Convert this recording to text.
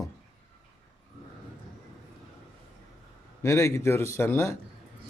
Nereye gidiyoruz seninle?